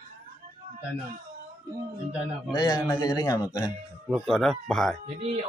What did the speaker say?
Rencana. Rencana. Dah yang nak jaringan tu. Bukan dah, bahai. Jadi.